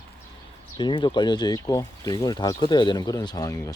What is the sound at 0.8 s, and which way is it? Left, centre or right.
Speech, centre.